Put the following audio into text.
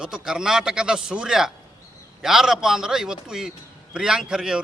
ಇವತ್ತು ಕರ್ನಾಟಕದ ಸೂರ್ಯ ಯಾರಪ್ಪ ಅಂದ್ರೆ ಇವತ್ತು ಈ ಪ್ರಿಯಾಂಕ್ ಖರ್ಗೆ ಅವರು.